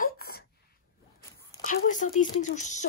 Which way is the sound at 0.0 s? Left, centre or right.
Left.